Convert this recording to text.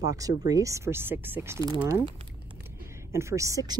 Boxer briefs for $6.61. And for $6.